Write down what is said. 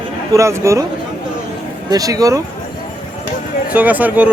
কুরাজ গরু, দেশি গরু, চৌগাছার গরু।